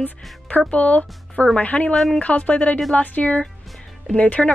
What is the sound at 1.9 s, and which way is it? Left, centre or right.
Speech, centre.